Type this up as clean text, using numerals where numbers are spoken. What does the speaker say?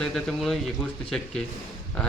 नाही, त्याच्यामुळे ही गोष्ट शक्य आहे.